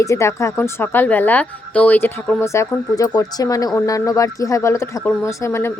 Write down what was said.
এই যে দেখো এখন সকালবেলা, তো এই যে ঠাকুরমশাই এখন পুজো করছে। মানে অন্যান্য বার কি হয় বলো তো, ঠাকুরমশাই মানে